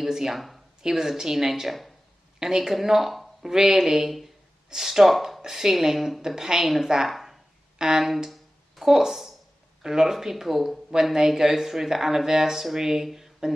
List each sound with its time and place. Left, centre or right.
0.1 s speech: centre
3.4 s speech: centre
5.4 s speech: centre
6.2 s speech: centre
7.1 s a sound: centre
7.8 s speech: right
8.3 s a sound: centre
9.8 s speech: centre